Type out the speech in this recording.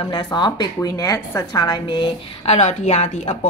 မလဲဆိုတော့ ပစ်ကွေးနဲ့ဆက်ချလိုက်မယ်။ အဲ့တော့ ဒီဟာဒီအပေ